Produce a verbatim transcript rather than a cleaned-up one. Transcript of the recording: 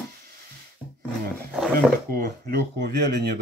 Вот. Прям такого легкого вяления.